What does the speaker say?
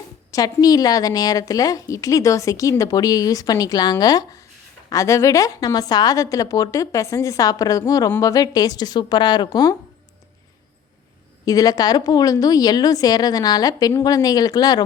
சட்னி இல்லாத நேரத்தில் இட்லி தோசைக்கு இந்த பொடியை யூஸ் பண்ணிக்கலாங்க. அதை விட நம்ம சாதத்தில் போட்டு பிசைஞ்சு சாப்பிட்றதுக்கும் ரொம்பவே டேஸ்ட்டு சூப்பராக இருக்கும். இதில் கருப்பு உளுந்தும் எள்ளும் சேர்றதுனால பெண் குழந்தைகளுக்கெல்லாம்.